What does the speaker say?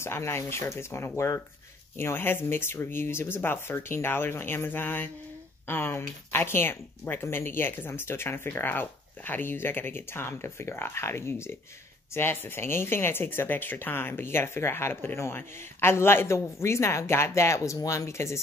So I'm not even sure if it's going to work. You know, it has mixed reviews. It was about $13 on Amazon. I can't recommend it yet because I'm still trying to figure out how to use it. I got to get time to figure out how to use it. So that's the thing. Anything that takes up extra time, but you got to figure out how to put it on. I like the reason I got that was one, because it's